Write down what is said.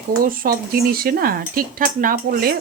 ও সব জিনিসে না ঠিকঠাক না পড়লে।